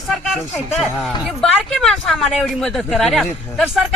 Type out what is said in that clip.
सरकार आहे तर हे बारकी माणसं आम्हाला एवढी मदत करायला तर सरकार.